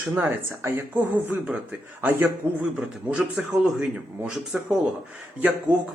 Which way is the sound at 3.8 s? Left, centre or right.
Centre.